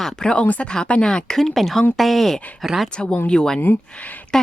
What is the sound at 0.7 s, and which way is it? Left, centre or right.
Speech, left.